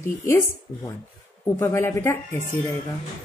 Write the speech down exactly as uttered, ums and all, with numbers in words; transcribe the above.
Is one. ऊपर वाला बेटा ऐसे रहेगा।